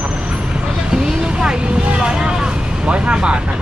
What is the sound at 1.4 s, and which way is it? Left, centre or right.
Speech, right.